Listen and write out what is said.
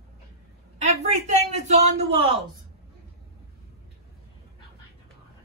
Everything that's on the walls.